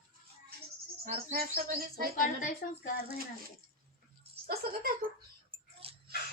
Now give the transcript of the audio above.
अरे काय सगळं हेच आहे का? काढताय संस्कार बाहेर. कसं का काय?